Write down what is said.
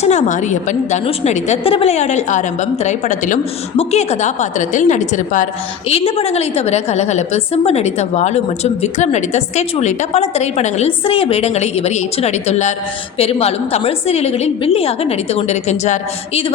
அர்ச்சனா மாரியப்பன் தனுஷ் நடித்த திருவிளையாடல் ஆரம்பம் திரைப்படத்திலும் முக்கிய கதாபாத்திரத்தில் நடித்திருப்பார். இந்த படங்களை தவிர கலகலப்பு, சிம்பு நடித்த வாலு மற்றும் விக்ரம் நடித்த ஸ்கெட்ச் உள்ளிட்ட பல திரைப்படங்களில் சிறிய வேடங்களை இவர் ஏற்று நடித்துள்ளார். பெரும்பாலும் தமிழ் சீரியல்களில் வில்லியாக நடித்துக் கொண்டிருக்கின்றார்.